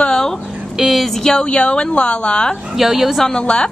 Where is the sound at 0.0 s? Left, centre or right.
Centre.